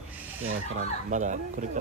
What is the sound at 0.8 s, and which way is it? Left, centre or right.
Speech, right.